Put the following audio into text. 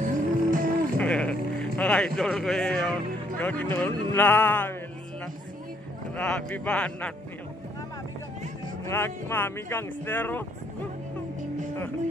Mga idol ko eh. Oh. Gaginoon na. Grabe banat niyo. Mga mami gangster oh.